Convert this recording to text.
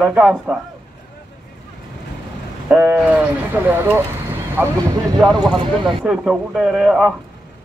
Gaasta ninka la yidhahdo Cabdiraxiim iyo anigu waxaanu gelinaha sayidka ugu dheer ee ah.